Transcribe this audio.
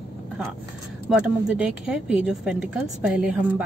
हाँ, bottom of the deck है page of pentacles. पहले हम